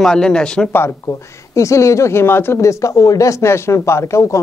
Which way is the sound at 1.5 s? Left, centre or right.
Left.